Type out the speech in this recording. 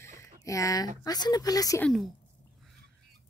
Ayan. Asa na pala si ano?